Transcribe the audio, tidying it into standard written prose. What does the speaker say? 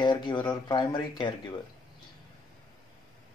Caregiver or primary caregiver.